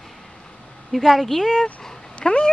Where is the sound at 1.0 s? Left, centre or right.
Centre.